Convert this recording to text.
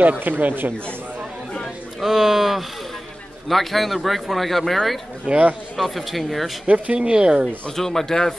At conventions? Not counting the break when I got married. Yeah. About 15 years. 15 years. I was doing with my dad.